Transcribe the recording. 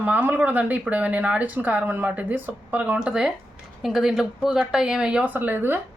మామూలుగా ఉండదండి. ఇప్పుడు నేను ఆడించిన కారం అనమాట. ఇది సూపర్గా ఉంటుంది. ఇంకా దీంట్లో ఉప్పు గట్టా ఏమి వేయవసరం లేదు.